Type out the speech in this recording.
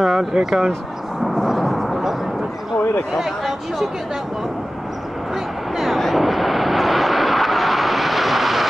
Around, here it comes. Oh, here they come. You should get that one. Click now.